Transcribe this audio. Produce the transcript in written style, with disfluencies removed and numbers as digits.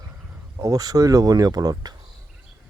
অবশ্যই লোভনীয় প্লট।